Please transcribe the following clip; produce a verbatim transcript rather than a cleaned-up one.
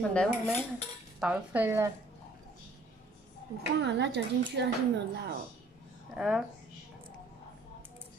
Mình để một miếng tỏi phi lên. 我放了辣椒进去，但是没有辣哦。 Ớt.